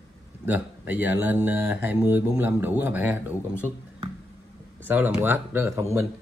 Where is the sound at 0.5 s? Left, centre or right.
Centre.